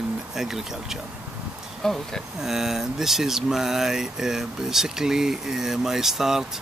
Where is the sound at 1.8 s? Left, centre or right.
Centre.